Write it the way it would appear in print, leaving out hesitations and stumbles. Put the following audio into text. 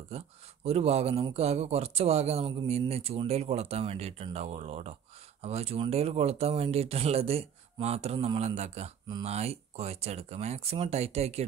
ഒരു ഭാഗം നമുക്ക് ആകെ കുറച്ച് ഭാഗം നമുക്ക് മീനിനെ ചൂണ്ടയിൽ കൊളുത്താൻ വേണ്ടിയിട്ടുണ്ടാവുള്ളൂ കേട്ടോ. അപ്പോൾ ആ ചൂണ്ടയിൽ കൊളുത്താൻ വേണ്ടിയിട്ടുള്ളത് മാത്രം നമ്മൾ എന്താക്കുക, നന്നായി കുഴച്ചെടുക്കുക. മാക്സിമം ടൈറ്റാക്കി.